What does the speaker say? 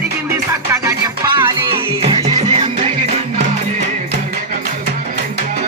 జరిగింది చక్కగా చెప్పాలి. దయచేసి అందరికీ దండాలి. సర్వే.